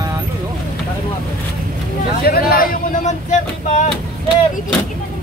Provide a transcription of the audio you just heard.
Ano, no? Sir, ang layo ko naman, sir, di ba? Sir!